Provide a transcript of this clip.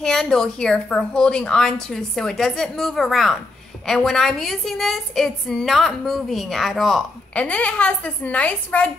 Handle here for holding on to so it doesn't move around. And when I'm using this, it's not moving at all. And then it has this nice red